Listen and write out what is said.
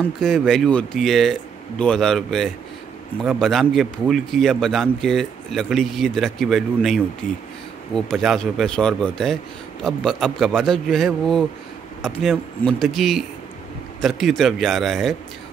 के वैल्यू होती है 2000 रुपये, मगर बादाम के फूल की या बादाम के लकड़ी की दरख्त की वैल्यू नहीं होती, वो 50 रुपये 100 रुपये होता है। तो अब गवादर जो है वो अपने मुंतकी तरक्की की तरफ जा रहा है।